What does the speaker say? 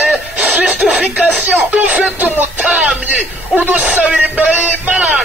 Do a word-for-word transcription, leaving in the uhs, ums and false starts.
Justification. Dufite umutambyi udusabira imbere y'Imana.